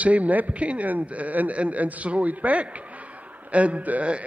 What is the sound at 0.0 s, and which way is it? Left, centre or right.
A man's voice, right.